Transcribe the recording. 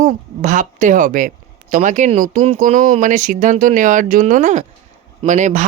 ভাবতে হবে। তোমাকে নতুন কোনো মানে সিদ্ধান্ত নেওয়ার জন্য না, মানে।